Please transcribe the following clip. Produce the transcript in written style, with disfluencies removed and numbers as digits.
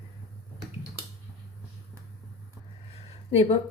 ഇനിയിപ്പം